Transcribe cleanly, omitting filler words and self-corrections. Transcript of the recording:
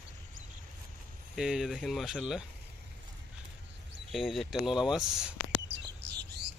এই যে দেখেন মাশাআল্লাহ, এই যে একটা নোলা মাছ।